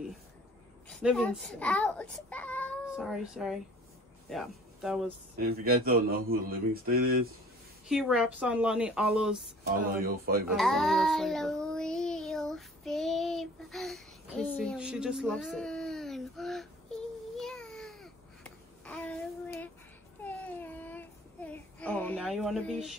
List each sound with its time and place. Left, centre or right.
0.8 s a child's voice: centre
5.4 s speech: right
7.9 s a woman's voice: centre
10.5 s child singing: centre